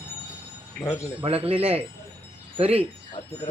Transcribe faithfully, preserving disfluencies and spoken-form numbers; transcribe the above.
भडकलेले आहे. तरी.